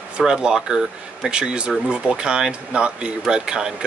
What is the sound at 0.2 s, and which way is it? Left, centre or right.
Speech, centre.